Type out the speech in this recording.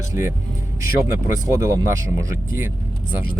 Що б не происходило в нашому житті, завжди.